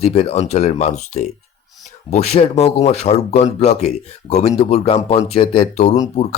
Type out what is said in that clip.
দ্বীপের অঞ্চলের মানুষদের। বসিরহাট মহকুমার স্বরূপগঞ্জ ব্লকের গোবিন্দপুর গ্রাম পঞ্চায়েতের তরুণপুর।